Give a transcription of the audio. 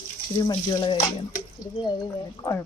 ഒരു മടിയുള്ള കാര്യമാണ്. കുഴപ്പമില്ല.